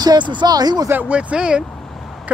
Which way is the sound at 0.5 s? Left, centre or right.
Right.